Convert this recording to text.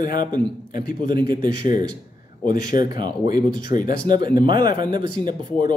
Happened and people didn't get their shares or the share count or were able to trade. That's never, in my life, I've never seen that before at all.